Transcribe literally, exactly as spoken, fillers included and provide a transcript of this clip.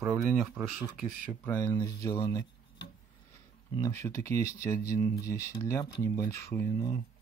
Управление в прошивке все правильно сделаны. Но все-таки есть один здесь ляп небольшой, но.